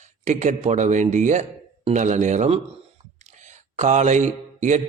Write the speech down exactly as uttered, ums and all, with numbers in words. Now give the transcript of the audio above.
Ticket போட வேண்டிய நல்ல நேரம் காலை எட்டு.